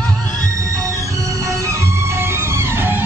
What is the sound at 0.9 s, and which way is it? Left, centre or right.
Music, right.